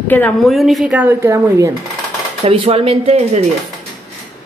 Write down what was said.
Queda muy unificado y queda muy bien. O sea, visualmente es de 10.